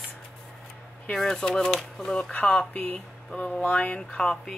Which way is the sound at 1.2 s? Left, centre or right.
Centre.